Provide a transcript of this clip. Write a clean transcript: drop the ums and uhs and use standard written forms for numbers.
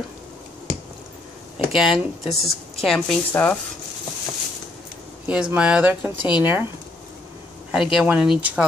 Again, this is camping stuff. Here's my other container. Had to get one in each color.